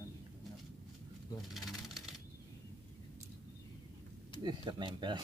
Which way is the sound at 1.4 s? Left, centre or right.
Centre.